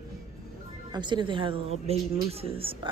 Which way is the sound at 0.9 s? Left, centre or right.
Centre.